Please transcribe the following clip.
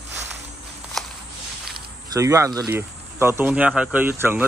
这院子里到冬天还可以整个。